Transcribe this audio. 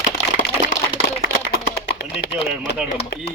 ಧನ್ಯವಾದಗಳು ಸರ್, ಧನ್ಯವಾದಗಳು. ಪಂಡಿತ್ಜಿ ಅವರು ಮಾತಾಡಬೇಕು. ಈ.